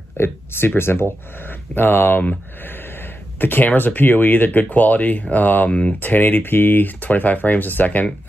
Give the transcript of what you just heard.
It's super simple. The cameras are PoE, they're good quality, 1080p, 25 frames a second.